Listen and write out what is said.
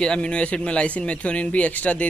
Amino acid में lysine methionine भी extra दे।